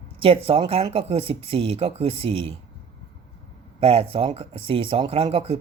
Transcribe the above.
7 2 ครั้งก็คือ 14 ก็คือ 4 8 2 4 2 ครั้งก็คือ